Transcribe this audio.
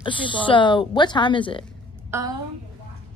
So, what time is it?